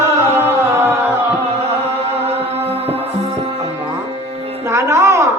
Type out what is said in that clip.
అమ్మా నానా.